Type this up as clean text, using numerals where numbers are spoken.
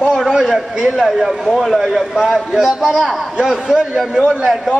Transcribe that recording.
ပီၣ်ထီၣ်ယက့လၢယမိၢ်လၢယပၢ် ယဆွေယမျိုးလဲၤဒီ